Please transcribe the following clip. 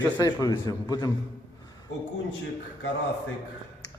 Що цей повісив? Будемо. Окунчик, карасик.